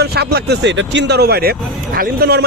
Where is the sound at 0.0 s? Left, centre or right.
Right.